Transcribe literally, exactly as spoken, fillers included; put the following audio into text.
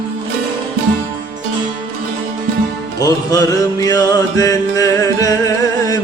Korkarım ya dellere.